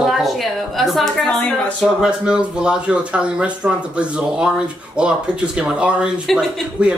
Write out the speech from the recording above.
Villaggio, Sawgrass Mills. Sawgrass Mills, Villaggio Italian restaurant. The place is all orange. All our pictures came out orange, but we had